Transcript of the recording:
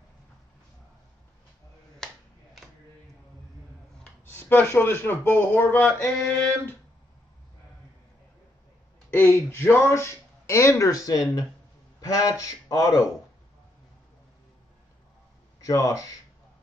Special edition of Bo Horvat and a Josh Anderson patch auto. Josh.